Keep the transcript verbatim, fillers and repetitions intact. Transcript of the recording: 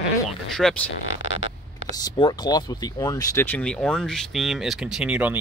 Longer trips. The sport cloth with the orange stitching. The orange theme is continued on the